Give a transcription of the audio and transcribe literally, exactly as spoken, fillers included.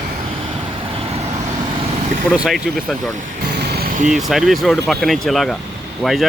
ఇప్పుడు సైట్ చూపిస్తాను చూడండి. ఈ సర్వీస్ రోడ్డు పక్క నుంచి ఇలాగా వైజాగ్.